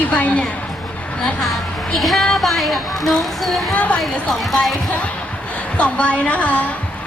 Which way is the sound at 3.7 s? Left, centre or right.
Centre.